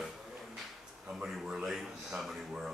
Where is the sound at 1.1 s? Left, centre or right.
Centre.